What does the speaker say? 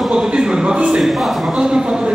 Patriottismo, ma tu sei pazzo, ma cosa ti hanno fatto?